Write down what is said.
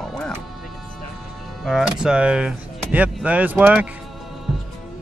Oh, wow. Alright, so, yep, those work.